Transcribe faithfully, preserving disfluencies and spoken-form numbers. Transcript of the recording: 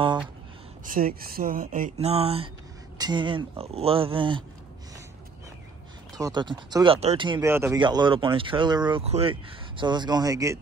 Five, six, seven, eight, nine, ten, eleven, twelve, thirteen. So we got thirteen bales that we got loaded up on this trailer real quick. So let's go ahead and get